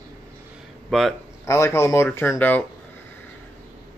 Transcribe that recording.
But I like how the motor turned out.